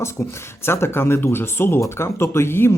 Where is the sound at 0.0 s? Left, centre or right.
Left.